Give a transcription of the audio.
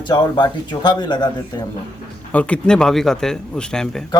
चावल बाटी चोखा भी लगा देते हैं हम लोग। और कितने भाविक आते हैं उस टाइम पे?